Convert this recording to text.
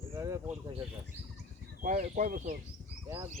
এবারে 50,000। কয় বছর? এক।